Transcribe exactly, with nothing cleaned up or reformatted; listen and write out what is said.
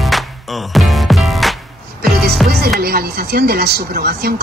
Pero después de la legalización de la subrogación.